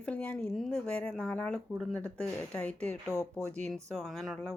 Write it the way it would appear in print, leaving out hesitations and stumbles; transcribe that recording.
ഞാൻ ഇന്ന് വരെ നാലാൾ കൂടുന്നിടത്ത് ടൈറ്റ് ടോപ്പോ ജീൻസോ അങ്ങനെയുള്ള.